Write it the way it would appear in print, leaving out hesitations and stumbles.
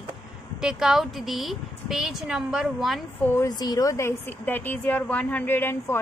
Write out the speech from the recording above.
Take out the page number 140, that is your 140.